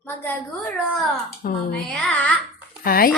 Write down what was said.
Magaguro. Oh. Mamaya. Ay,